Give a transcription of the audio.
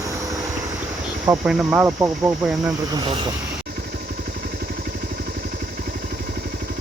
பார்ப்போம், இன்னும் மேலே போக போக போக என்னென்னு இருக்குன்னு பார்ப்போம்.